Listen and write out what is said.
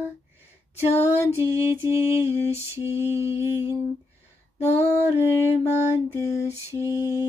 천지 지으신 너를 만드신.